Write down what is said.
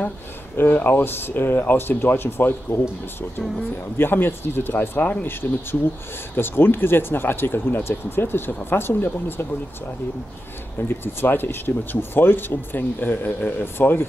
Aus dem deutschen Volk gehoben ist, so ungefähr. Und wir haben jetzt diese drei Fragen. Ich stimme zu, das Grundgesetz nach Artikel 146 zur Verfassung der Bundesrepublik zu erheben. Dann gibt es die zweite, ich stimme zu,